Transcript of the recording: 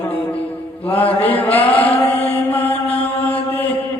વારે વારે માનવ દેહ.